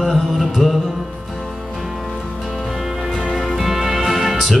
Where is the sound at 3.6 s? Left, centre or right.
Centre.